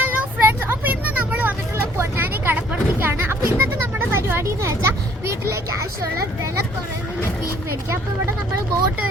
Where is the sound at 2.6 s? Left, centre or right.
Right.